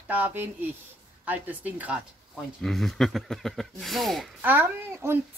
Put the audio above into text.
Da bin ich. Halt das Ding grad, Freundchen. So, und